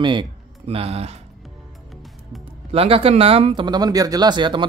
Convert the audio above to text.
Nah, langkah keenam, teman-teman biar jelas ya, teman.